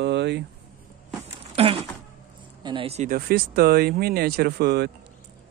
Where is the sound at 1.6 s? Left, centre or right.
Right.